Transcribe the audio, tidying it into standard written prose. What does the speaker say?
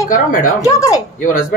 करो मैडम। क्यों करे? Your husband.